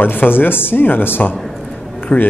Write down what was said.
Pode fazer assim, olha só. Create.